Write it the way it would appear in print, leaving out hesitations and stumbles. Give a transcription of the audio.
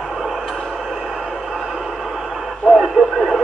Right,